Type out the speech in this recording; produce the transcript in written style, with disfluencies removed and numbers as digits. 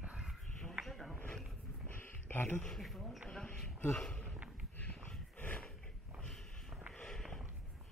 Pardon? Huh.